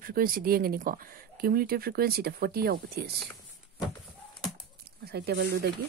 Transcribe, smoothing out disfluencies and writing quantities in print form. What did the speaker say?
ꯐ꯭ꯔꯤꯀ꯭ꯋꯦꯟꯁꯤꯗ ꯌꯦꯡꯒꯅꯤꯀꯣ. ꯀ꯭ꯌꯨꯃꯨꯂꯦꯇꯤꯞ ꯐ꯭ꯔꯤꯀ꯭ꯋꯦꯟꯁꯤꯗ 40 ꯌꯥꯎꯕ ꯊꯤꯔꯁꯤ. ꯉꯁꯥꯏ ꯇꯦꯕꯜꯗꯨꯗꯒꯤ.